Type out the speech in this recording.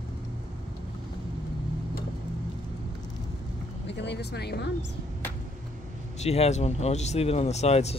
We can leave this one at your mom's. She has one. I'll just leave it on the side so